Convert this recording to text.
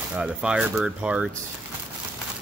The Firebird parts.